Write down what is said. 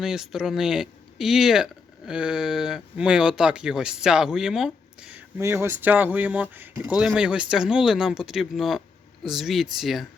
Сторони. І ми отак його стягуємо. Ми його стягуємо. І коли ми його стягнули, нам потрібно звідси.